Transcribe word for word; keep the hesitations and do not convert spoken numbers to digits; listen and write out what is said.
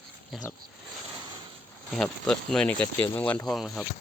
นะครับ นี่ครับต้นหน่วยนี้ก็เจอแมงวันทองนะครับ